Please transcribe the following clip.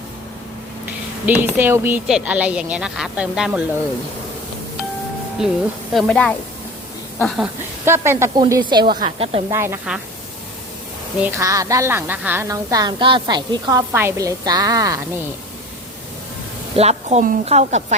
ดีเซล B7 อะไรอย่างเงี้ยนะคะ เติมได้หมดเลย หรือเติมไม่ได้ ก็เป็นตระกูลดีเซลอะค่ะ ก็เติมได้นะคะ นี่ค่ะ ด้านหลังนะคะ น้องจามก็ใส่ที่ครอบไฟไปเลยจ้า นี่ รับคมเข้ากับไฟ